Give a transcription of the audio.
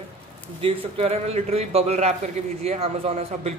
देख सकते हो यार, मैंने literally bubble wrap करके भेजी है। अमेजोन ऐसा बिल्कुल।